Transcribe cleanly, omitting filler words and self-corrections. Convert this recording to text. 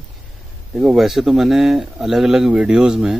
देखो, वैसे तो मैंने अलग अलग वीडियोस में